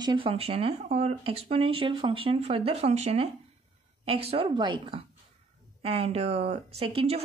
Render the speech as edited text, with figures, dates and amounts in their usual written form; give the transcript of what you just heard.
Function है और exponential function further function है एक्स और वाई का। एंड सेकंड जो